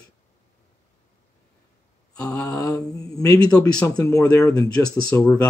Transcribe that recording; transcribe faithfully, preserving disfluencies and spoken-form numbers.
Uh, maybe there'll be something more there than just the silver value.